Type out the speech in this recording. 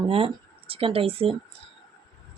Chicken rice.